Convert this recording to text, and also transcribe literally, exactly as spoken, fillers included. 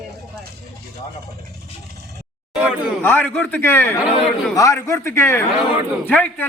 ఆరు గుర్తుకే, ఆరు గుర్తుకే, జై.